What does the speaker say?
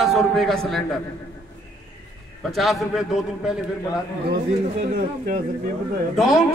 100 रुपए का सिलेंडर, 50 रुपए 2 दिन पहले फिर बढ़ा दिए। 2 दिन पहले 50 रुपये बढ़ाए। ढोंग।